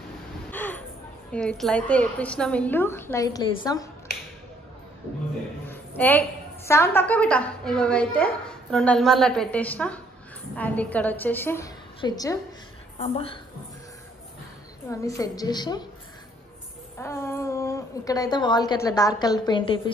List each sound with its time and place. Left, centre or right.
0.5 s a sound: centre
1.3 s a woman's voice: centre
5.7 s a woman's voice: centre; by 13.3 s left
14.9 s a woman's voice: centre
17.0 s a woman's voice: centre